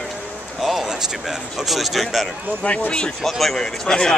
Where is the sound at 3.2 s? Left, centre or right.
Centre.